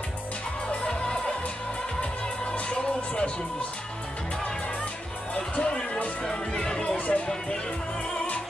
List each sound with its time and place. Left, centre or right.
0.7 s music: left
2.5 s music: left
5.3 s music: left
6.2 s speech: centre
6.8 s speech: left